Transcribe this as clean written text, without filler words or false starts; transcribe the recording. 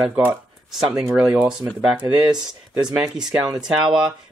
I've got something really awesome at the back of this. There's Mankey Scale in the tower.